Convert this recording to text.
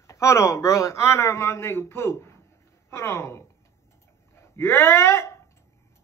Hold on, bro. In honor of my nigga Pooh. Hold on. Yeah.